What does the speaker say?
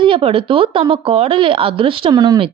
పడుతూ తమ కోడలి అదృష్టమును.